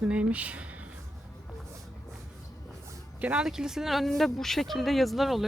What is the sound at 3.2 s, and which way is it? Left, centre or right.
Speech, centre.